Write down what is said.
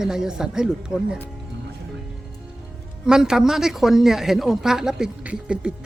นยสัตว์ให้หลุดพ้นเนี่ย มันสามารถให้คนเนี่ยเห็นองค์พระแล้วเป็นปิติ